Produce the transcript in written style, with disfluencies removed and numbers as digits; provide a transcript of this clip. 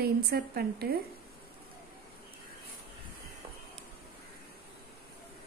Insert பண்ணிட்டு.